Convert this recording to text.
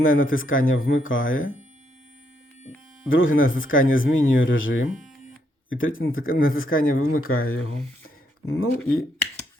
Одне натискання вмикає, друге натискання змінює режим, і третє натискання вимикає його. Ну і